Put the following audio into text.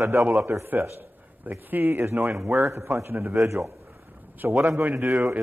To double up their fist. The key is knowing where to punch an individual. So what I'm going to do